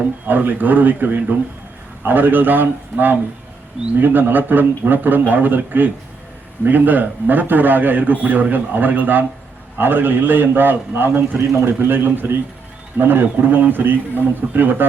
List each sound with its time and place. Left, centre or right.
0.3 s a man's voice: right
11.3 s a man's voice: right
11.8 s a man's voice: right